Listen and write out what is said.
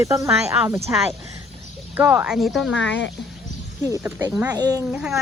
ต้นไม้เอาไม่ใช่ ก็อันนี้ต้นไม้ ที่ตกแต่งมาเองทั้ง